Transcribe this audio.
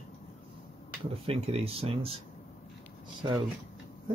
Got to think of these things. So.